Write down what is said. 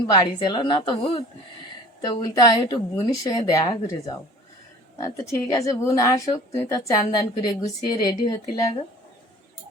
বাড়ি ছিল না তো বোন, তো বলতে আমি একটু বোনের সঙ্গে দেখা করে যাও। তো ঠিক আছে বোন আসুক, তুমি তো চান দান করে গুছিয়ে রেডি হতে লাগো।